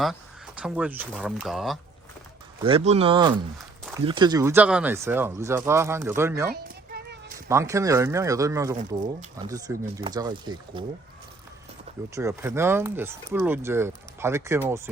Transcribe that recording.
참고해 주시기 바랍니다. 외부는 이렇게 지금 의자가 하나 있어요. 의자가 한 8명? 많게는 10명, 8명 정도 앉을 수 있는 이제 의자가 이렇게 있고, 이쪽 옆에는 이제 숯불로 이제 바베큐 해 먹을 수